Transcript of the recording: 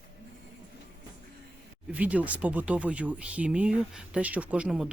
Відділ з побутовою хімією, те, що в кожному